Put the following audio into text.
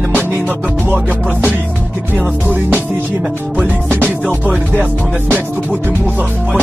Neina be blogio praslys. Kiekvienas kūrinys į žymę paliks ir vis dėlto ir dėstau, nes mėgstu būti mūzos.